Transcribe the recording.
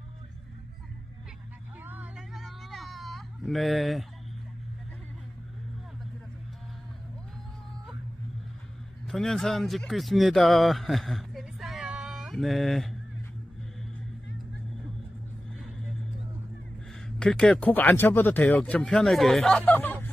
네. 동영상 찍고 있습니다. 재밌어요. 네. 그렇게 콕 안 쳐봐도 돼요. 좀 편하게.